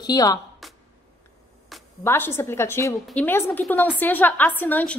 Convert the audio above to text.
Aqui, ó. Baixa esse aplicativo e mesmo que tu não seja assinante